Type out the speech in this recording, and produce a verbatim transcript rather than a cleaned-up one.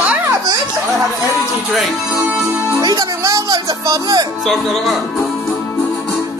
I haven't. I had an energy drink. He's having well loads of fun, look. So I've got it up.